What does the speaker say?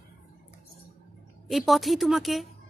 এই পথেই তোমাকে।